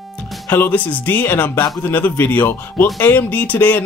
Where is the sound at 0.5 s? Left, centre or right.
Left.